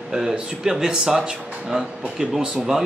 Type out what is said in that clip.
super versátil, né? Porque, bom, são vários.